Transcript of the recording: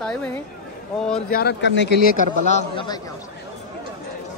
आए हुए हैं और ज़ियारत करने के लिए करबला।